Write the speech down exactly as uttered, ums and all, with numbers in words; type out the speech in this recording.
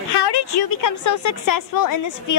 How did you become so successful in this field?